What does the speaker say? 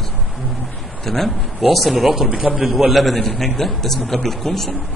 تمام. وأوصل الراوتر بكابل اللي هو اللبن اللي هناك ده، ده اسمه كابل ال console.